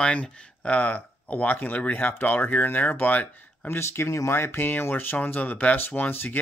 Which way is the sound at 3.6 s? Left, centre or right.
Left.